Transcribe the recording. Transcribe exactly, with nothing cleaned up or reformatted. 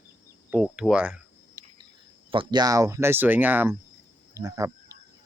ปลูกถั่ว ฝักยาวได้สวยงาม นะครับ